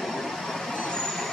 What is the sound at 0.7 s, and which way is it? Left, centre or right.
Vehicle, centre.